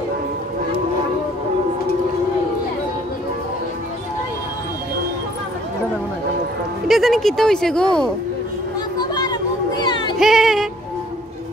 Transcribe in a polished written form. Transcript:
এটা জানি কিতা হইছে গো। হ্যাঁ।